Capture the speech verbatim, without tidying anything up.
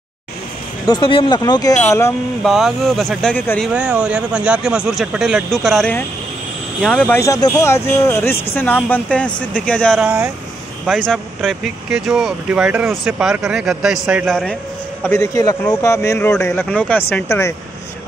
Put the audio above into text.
दोस्तों अभी हम लखनऊ के आलमबाग बस अड्डा के करीब हैं और यहाँ पे पंजाब के मशहूर चटपटे लड्डू करारे हैं। यहाँ पे भाई साहब देखो आज रिस्क से नाम बनते हैं, सिद्ध किया जा रहा है। भाई साहब ट्रैफिक के जो डिवाइडर हैं उससे पार कर रहे हैं, गद्दा इस साइड ला रहे हैं। अभी देखिए लखनऊ का मेन रोड है, लखनऊ का सेंटर है।